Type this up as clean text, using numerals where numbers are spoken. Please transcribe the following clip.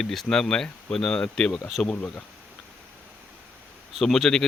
दिसणार नाही, पण ते बघा, समोर बघा, समोरच्या ठिकाणी.